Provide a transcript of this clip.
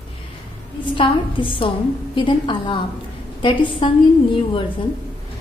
We start this song with an alap that is sung in new version.